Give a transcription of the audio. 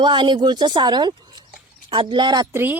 आणि गुळचं सारण आदल्या रात्री.